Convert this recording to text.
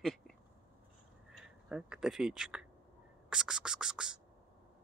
А, котофейчик. Кс-кс-кс-кс-кс.